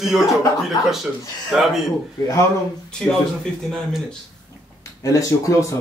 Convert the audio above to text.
Do your job and read the questions. You know what I mean? Cool. Wait, how long? 2 hours and 59 minutes. Unless you're closer.